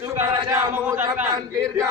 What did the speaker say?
Sukaraja mengucapkan.